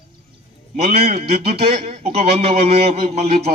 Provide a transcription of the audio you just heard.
మళ్ళీ దిద్దుతే ఒక 100 150 మళ్ళీ.